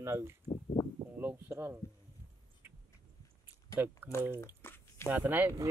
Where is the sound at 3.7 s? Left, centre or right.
Right.